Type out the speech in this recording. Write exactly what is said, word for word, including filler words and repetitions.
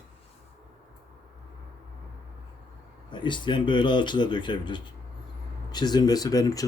İsteyen böyle alçı da dökebilir. Çizilmesi benim için.